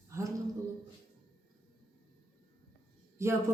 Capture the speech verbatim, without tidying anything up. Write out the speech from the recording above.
Гарно було б. Я.